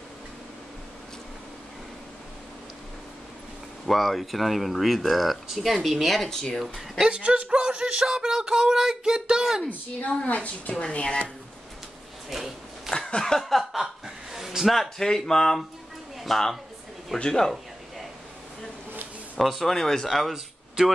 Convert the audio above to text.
Wow, you cannot even read that. She's going to be mad at you. It's just grocery shopping. I'll call when I get done. She don't want you doing that on tape. It's not tape, Mom. Mom, where'd you go? Oh, so anyways, I was doing